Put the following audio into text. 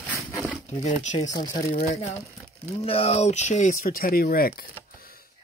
Do we get a chase on Teddy Rick? No. No chase for Teddy Rick.